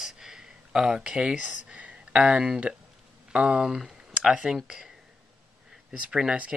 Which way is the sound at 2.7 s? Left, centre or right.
Right.